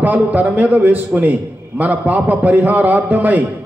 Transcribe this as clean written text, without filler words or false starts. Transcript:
పాపాలు తన మీద వేసుకుని మన పాప పరిహారార్థమై.